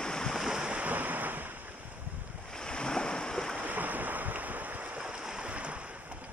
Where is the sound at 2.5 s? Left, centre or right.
Centre.